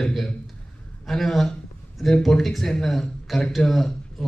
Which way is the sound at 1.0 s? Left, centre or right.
Centre.